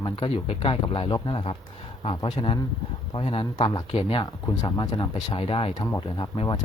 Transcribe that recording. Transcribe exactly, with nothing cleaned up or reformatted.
มันก็อยู่ใกล้ๆกับลายลบนั่นแหละครับ เพราะฉะนั้นเพราะฉะนั้นตามหลักเกณฑ์เนี่ยคุณสามารถจะนำไปใช้ได้ทั้งหมดเลยครับ ไม่ว่าจะ